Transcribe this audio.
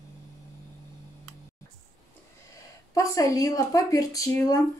Посолила, поперчила.